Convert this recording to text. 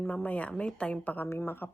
Mamaya may time pa kaming.